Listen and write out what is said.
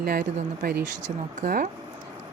എല്ലാവരും ഇതൊന്ന് പരീക്ഷിച്ച് നോക്കുക.